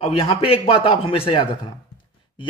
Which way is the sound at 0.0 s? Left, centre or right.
Left.